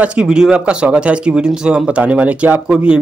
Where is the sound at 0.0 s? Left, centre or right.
Centre.